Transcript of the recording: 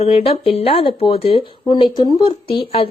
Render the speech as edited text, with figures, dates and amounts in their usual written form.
அவர்களிடம் இல்லாத போது உன்னை துன்புறுத்தி.